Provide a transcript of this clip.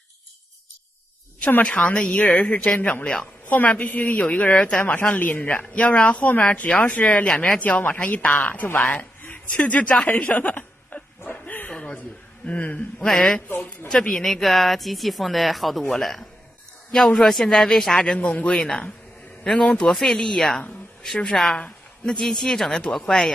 这么长的一个人是真整不了，后面必须有一个人在往上拎着，要不然后面只要是两边胶往上一搭就完，就粘上了。嗯，我感觉这比那个机器缝的好多了。要不说现在为啥人工贵呢？人工多费力呀，是不是啊？那机器整的多快呀！